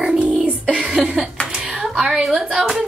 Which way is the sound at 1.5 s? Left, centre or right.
Right.